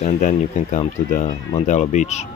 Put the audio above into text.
And then you can come to the Mondello Beach.